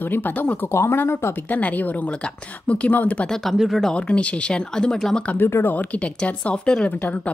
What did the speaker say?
வரையும் பார்த்தா உங்களுக்கு காமனான டாபிக் தான் நிறைய வரும் உங்களுக்கு. முக்கியமாக வந்து பார்த்தா கம்ப்யூட்டரோட ஆர்கனைசேஷன், அது மட்டும் இல்லாமல் கம்ப்யூட்டரோட ஆர்கிடெக்சர், சாஃப்ட்வேர் ரெலவெண்ட்டான.